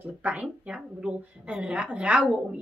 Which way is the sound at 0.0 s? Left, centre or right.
Right.